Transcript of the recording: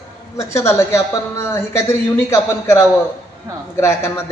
लक्षात आलं की आपण हे काहीतरी युनिक आपण करावं ग्राहकांना.